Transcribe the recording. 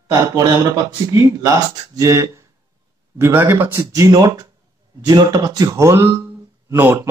তারপরে আমরা পাচ্ছি কি, লাস্ট যে বিভাগে পাচ্ছি জি নোট, জি নোটটা পাচ্ছি হোল নোট।